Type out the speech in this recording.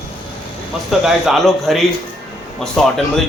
मस्त काय आलो घरी, मस्त हॉटेलमध्ये.